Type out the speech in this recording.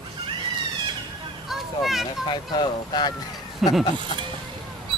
សូមណាខៃភើកាច។